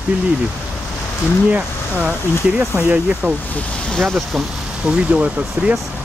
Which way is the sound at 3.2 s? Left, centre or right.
Right.